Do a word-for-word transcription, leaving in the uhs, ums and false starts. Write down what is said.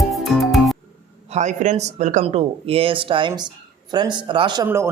Hi friends, welcome to A S Times. Friends, రాష్ట్రంలో.